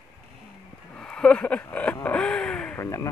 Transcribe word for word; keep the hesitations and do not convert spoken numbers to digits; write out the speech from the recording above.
Có nhẫn.